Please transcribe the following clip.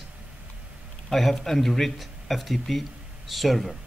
I have AndroRAT FTP server.